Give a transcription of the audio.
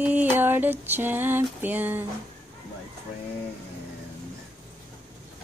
We are the champion. My friend.